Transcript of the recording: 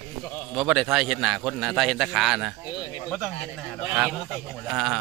บ่ได้ถ่ายเห็นหน้าคนนะ ถ่ายเห็นแต่ขานะ บ่ต้องเห็นหน้าดอก ครับ